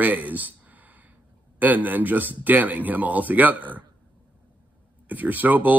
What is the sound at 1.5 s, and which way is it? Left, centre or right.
Speech, right.